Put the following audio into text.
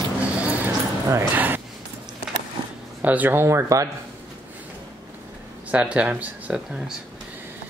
Alright. How's your homework, bud? Sad times, sad times.